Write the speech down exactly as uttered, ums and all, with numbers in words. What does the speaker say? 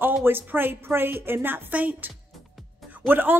Always pray, pray, and not faint. Well, the only